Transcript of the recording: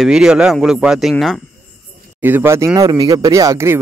வீடியோவில் உங்களுக்கு பார்த்தீங்கன்னா இது பார்த்தீங்கன்னா ஒரு மிகப்பெரிய அக்ரி.